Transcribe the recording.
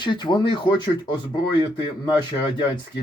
Вони хочуть озброїти наші радянські.